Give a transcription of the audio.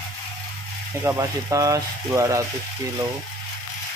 Ini kapasitas 200 kilo.